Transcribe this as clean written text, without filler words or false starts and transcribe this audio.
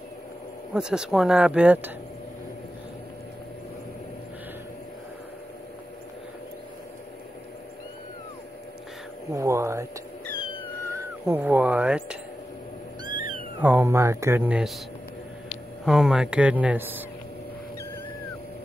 What's this one I bit? What? What? Oh my goodness. Oh my goodness.